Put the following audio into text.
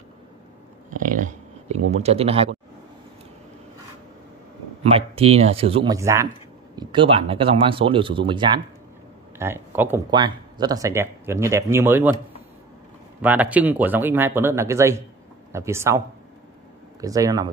Đây này, định nguồn 4 chân tức là hai con. Mạch thì là sử dụng mạch dán. Cơ bản là các dòng vang số đều sử dụng mạch dán. Đấy, có cổng quang rất là sạch đẹp, gần như đẹp như mới luôn. Và đặc trưng của dòng X12 Plus là cái dây ở phía sau. Cái dây nó nằm ở